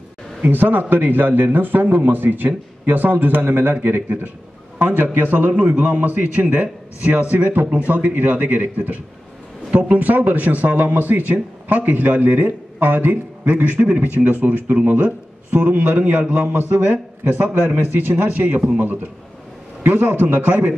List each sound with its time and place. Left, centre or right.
0.4 s a man's voice: right
19.8 s speech: right